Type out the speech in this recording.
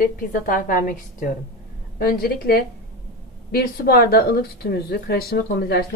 Pizza tarifi vermek istiyorum. Öncelikle bir su bardağı ılık sütümüzü karıştırma kabımız içerisine.